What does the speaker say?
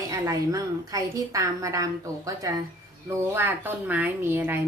อะไรมั่ง ใครที่ตามมาดามตู่ก็จะรู้ว่าต้นไม้มีอะไร